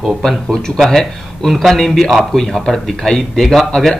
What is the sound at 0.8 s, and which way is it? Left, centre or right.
Speech, centre.